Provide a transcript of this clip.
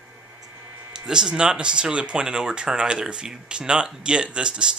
This is not necessarily a point of no return either. If you cannot get this to